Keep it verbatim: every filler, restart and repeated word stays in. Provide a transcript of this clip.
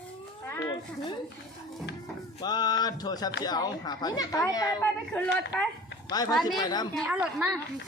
โอ้ ป้าโทรศัพท์สิเอาหาพัน ไปไปไปไปขึ้นรถไป ไปไปสิไปน้ำ นี่เอารถมา